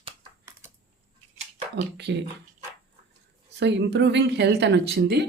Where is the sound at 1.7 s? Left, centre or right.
Right.